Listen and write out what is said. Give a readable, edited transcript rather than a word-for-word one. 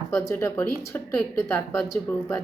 তাৎপর্যটা পড়ি, ছোট্ট একটু তাৎপর্য প্রভুপাদ।